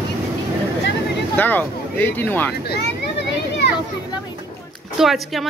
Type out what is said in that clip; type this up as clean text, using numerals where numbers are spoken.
দেখাও 8 in 1। তো আজকে আমার।